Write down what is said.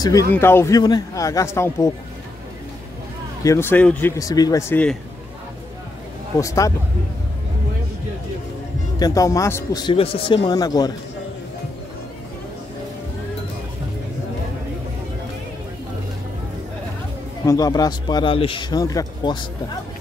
Esse vídeo não tá ao vivo, né? A gastar um pouco. Que eu não sei o dia que esse vídeo vai ser postado. Tentar o máximo possível essa semana agora. Manda um abraço para Alexandra Costa.